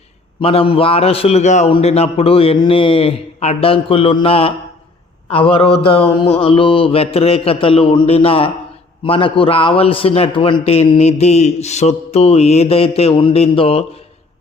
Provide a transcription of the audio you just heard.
మనం వారసులుగా ఉండినప్పుడు ఎన్ని అడ్డంకులున్నా, అవరోధములు, వ్యతిరేకతలు ఉండినా మనకు రావాల్సినటువంటి నిధి, సొత్తు ఏదైతే ఉండిందో.